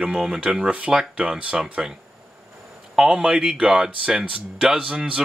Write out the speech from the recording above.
A moment and reflect on something. Almighty God sends dozens of